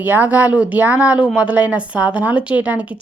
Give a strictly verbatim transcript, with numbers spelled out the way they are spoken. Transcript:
యాగాలు, ధ్యానాలు మొదలైన సాధనాలు చేయడానికి.